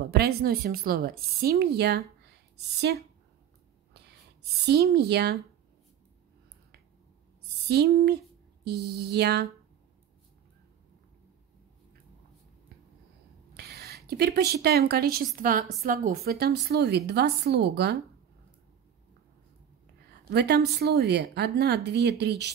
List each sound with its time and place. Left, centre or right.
0.0 s a woman's voice: right
3.9 s a sound: right
4.9 s a woman's voice: right
7.6 s a woman's voice: right
13.6 s a woman's voice: right
20.2 s a woman's voice: right